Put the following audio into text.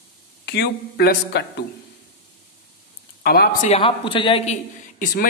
Cube plus का 2। अब आपसे यहां पूछा जाए कि इसमें।